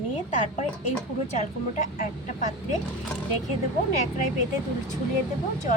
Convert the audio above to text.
নিয়ে তারপরে এই পুরো চাল কুমড়োটা একটা পাত্রে রেখে দেবো, ন্যাকড়ায় বেঁধে ছুলিয়ে দেবো। জল।